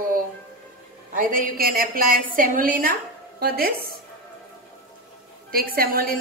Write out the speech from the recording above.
So either you can apply semolina for this. Take semolina.